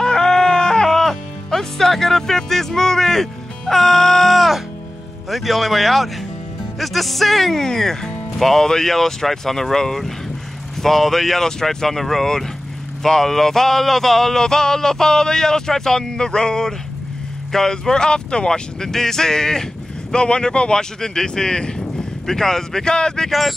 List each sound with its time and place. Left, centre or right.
0.0 s music: centre
5.3 s a man's voice: centre